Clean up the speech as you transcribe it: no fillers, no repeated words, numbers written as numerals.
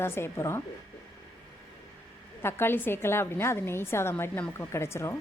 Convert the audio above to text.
தான் செய்ய போகிறோம். தக்காளி சேர்க்கலை அப்படின்னா அது நெய் சாதம் மாதிரி நமக்கு கிடச்சிரும்.